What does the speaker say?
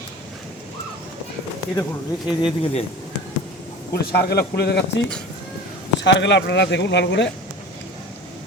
এটা খুলুন, এদিকে নিয়ে খুলে সারগুলা খুলে দেখাচ্ছি। সারগুলা আপনারা দেখুন ভালো করে।